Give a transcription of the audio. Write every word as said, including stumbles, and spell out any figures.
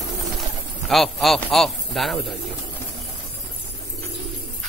आओ आओ आओ, दाना बताओ जी।